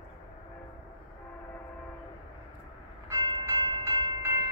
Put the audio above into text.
(no speech)